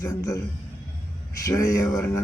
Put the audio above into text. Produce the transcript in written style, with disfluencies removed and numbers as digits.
संत श्रेय वर्णन.